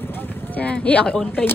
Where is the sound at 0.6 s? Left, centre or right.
Left.